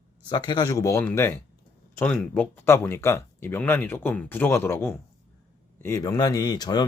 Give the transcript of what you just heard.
싹 해가지고 먹었는데 저는 먹다 보니까 이 명란이 조금 부족하더라고. 이 명란이 저염.